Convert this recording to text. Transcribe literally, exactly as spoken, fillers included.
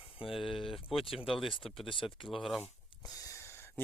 Е, Потім дали сто п'ятдесят кілограмів.